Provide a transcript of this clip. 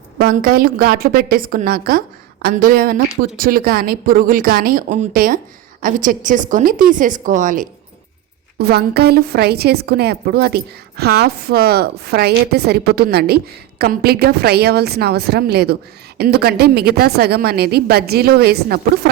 వంకాయలు ఘాట్లు పెట్టేసుకున్నాక అందులో ఏమైనా పుచ్చులు కానీ పురుగులు కానీ ఉంటే అవి చెక్ చేసుకొని తీసేసుకోవాలి. వంకాయలు ఫ్రై చేసుకునేటప్పుడు అది హాఫ్ ఫ్రై అయితే సరిపోతుందండి. కంప్లీట్గా ఫ్రై అవ్వాల్సిన అవసరం లేదు. ఎందుకంటే మిగతా సగం అనేది బజ్జీలో వేసినప్పుడు ఫ్రై.